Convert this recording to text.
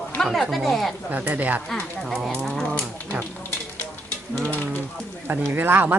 มันแล้วแต่แดด แล้วแต่แดด แล้วแต่แดดนะคะ อ๋อ ครับ บัดนี้เวลาเอามา